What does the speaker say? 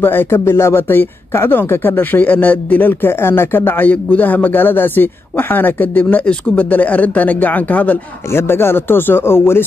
Ay ka bilaabatay kacdoonka ka dhashay dilalka ana ka dhacay gudaha magaaladaasi, waxaana kadibna isku bedelay arrintani gacanka hadal iyo dagaal toos ah oo weli.